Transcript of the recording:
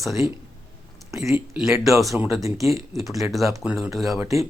వస్తుంది. ఇది లెడ్ అవసరం ఉంటుంది దీనికి. ఇప్పుడు లెడ్ దాపుకునేది ఉంటుంది కాబట్టి.